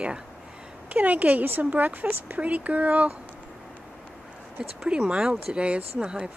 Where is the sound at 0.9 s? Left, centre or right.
Right.